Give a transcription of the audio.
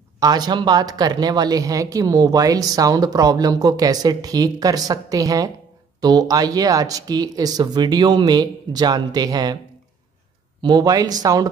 आज हम बात करने वाले हैं कि mobile sound problem को कैसे ठीक कर सकते हैं। तो आइए आज की इस वीडियो में जानते हैं। Mobile sound